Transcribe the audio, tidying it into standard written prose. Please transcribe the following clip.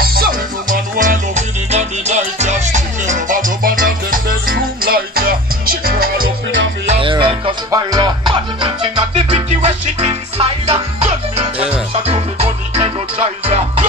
So when woman want love in the night, yeah, she me rubber dub under the bedroom light, yeah. She crawl up in me arms like a spider. Body fit inna the bitty where she inside. Then me introduce her to me body energizer.